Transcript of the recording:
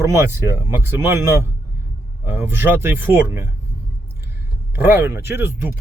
Інформація максимально в сжатой формі. Правильно, через дупу.